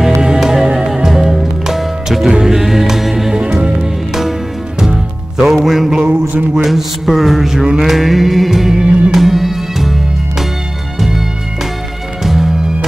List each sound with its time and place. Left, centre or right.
0.0 s music: centre
6.6 s a sound: centre
7.5 s music: centre
8.8 s music: right
9.1 s music: centre
11.0 s music: centre